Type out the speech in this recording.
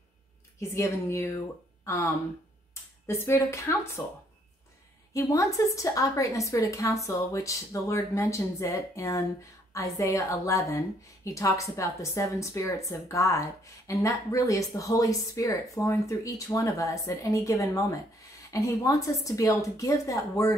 He's given you the spirit of counsel. He wants us to operate in the spirit of counsel, which the Lord mentions it in Isaiah 11. He talks about the seven spirits of God, and that really is the Holy Spirit flowing through each one of us at any given moment. And he wants us to be able to give that word.